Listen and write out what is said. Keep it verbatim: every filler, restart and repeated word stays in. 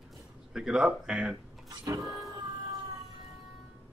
Let's pick it up and.